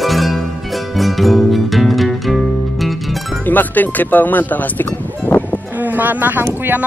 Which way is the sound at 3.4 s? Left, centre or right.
Left.